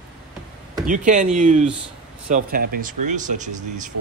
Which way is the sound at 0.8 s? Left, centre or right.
Right.